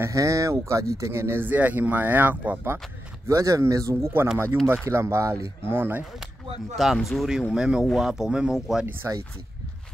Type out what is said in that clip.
Ukajitengenezea himaya yako hapa. Viwanja vimezungukwa na majumba kila mahali, umeona eh? Mtaa mzuri, umeme huu hapa, umeme huko hadi site.